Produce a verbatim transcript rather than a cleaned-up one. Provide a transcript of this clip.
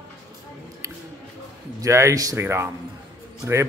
జై శ్రీరామ్. రేపు.